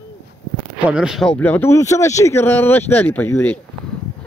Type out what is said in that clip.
Pamiršau, blemba. Tai užsirašyk ir raštelį pažiūrėk.